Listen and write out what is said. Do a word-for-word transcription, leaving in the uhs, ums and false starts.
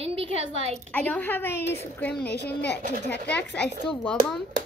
Because like I don't have any discrimination to Tech Decks. I still love them.